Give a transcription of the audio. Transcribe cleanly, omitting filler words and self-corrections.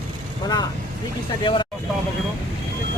మన శ్రీకృష్ణ దేవరాయ వ్యవస్థాపకుడు.